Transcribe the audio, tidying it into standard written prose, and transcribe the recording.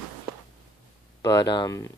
But